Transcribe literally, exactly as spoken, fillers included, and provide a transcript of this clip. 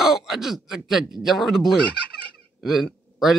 I just, okay, get rid of the blue. Then red.